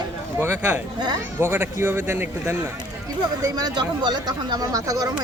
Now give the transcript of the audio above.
বকা খায়? হ্যাঁ। বকাটা কিভাবে দেন একটু দেন না। কিভাবে দেই মানে যখন বলে তখন আমার মাথা গরম।